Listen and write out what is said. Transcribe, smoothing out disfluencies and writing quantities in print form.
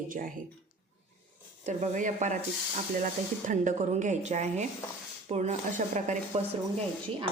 आहे. तर बघा, या परातीत आपल्याला आता ही थंड करून घ्यायची आहे. पूर्ण अशा प्रकारे पसरून घ्यायची.